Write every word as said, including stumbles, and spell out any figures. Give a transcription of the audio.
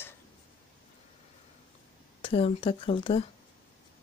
Tığım takıldı.